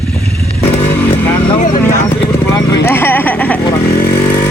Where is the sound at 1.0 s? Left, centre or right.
Centre.